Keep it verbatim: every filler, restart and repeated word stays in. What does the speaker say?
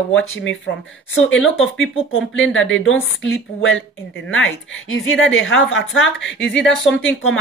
Watching me from. So a lot of people complain that they don't sleep well in the night. Is either they have attack, is either something come.